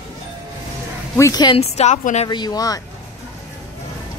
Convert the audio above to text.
We can stop whenever you want.